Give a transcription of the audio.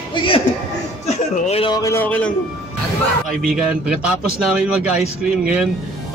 Okay lang, okay lang, okay lang. Kaibigan, pagkatapos namin mag-ice cream ngayon,